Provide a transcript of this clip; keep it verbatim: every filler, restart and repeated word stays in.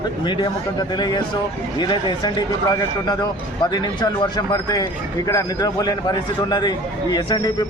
Media ముఖంగా తెలియజేస్తూ, ఏదైతే ఎస్ఎన్డిపి ప్రాజెక్ట్ ఉన్నదో, పది నిమిషాలు వర్షం పడితే ఇక్కడ నిద్రపోలేని పరిస్థితి ఉన్నది. ఈ ఎస్ఎన్డిపి.